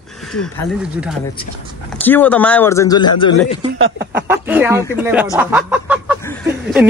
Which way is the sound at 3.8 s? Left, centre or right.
Right.